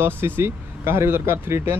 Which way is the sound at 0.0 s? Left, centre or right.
Right.